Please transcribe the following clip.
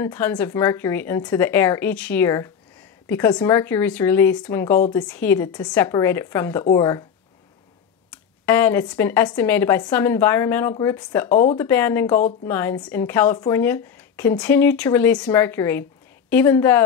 Tons of mercury into the air each year because mercury is released when gold is heated to separate it from the ore. And it's been estimated by some environmental groups that old abandoned gold mines in California continue to release mercury, even though